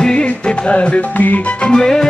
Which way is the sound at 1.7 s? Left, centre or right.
Centre.